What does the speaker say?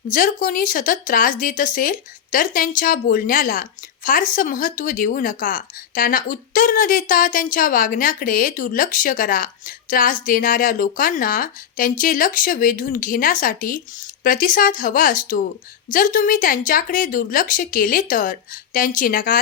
जर कोणी सतत त्रास देत असेल तर त्यांच्या बोलण्याला फारसं महत्त्व देऊ नका. त्यांना उत्तर न देता त्यांच्या वागण्याकडे दुर्लक्ष करा. त्रास देणाऱ्या लोकांना त्यांचे लक्ष वेधून घेण्यासाठी प्रतिसाद हवा असतो. जर तुम्ही त्यांच्याकडे दुर्लक्ष केले तर त्यांची.